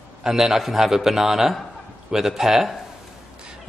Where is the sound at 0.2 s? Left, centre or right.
Centre.